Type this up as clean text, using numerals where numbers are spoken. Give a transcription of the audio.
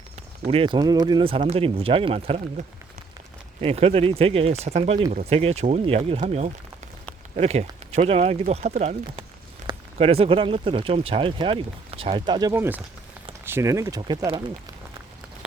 우리의 돈을 노리는 사람들이 무지하게 많다라는 거. 예, 그들이 되게 사탕발림으로 되게 좋은 이야기를 하며 이렇게 조장하기도 하더라는 거. 그래서 그런 것들을 좀 잘 헤아리고 잘 따져보면서 지내는 게 좋겠다라는 거.